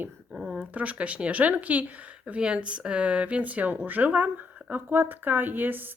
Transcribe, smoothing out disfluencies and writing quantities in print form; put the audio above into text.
Troszkę śnieżynki, więc ją użyłam. Okładka jest.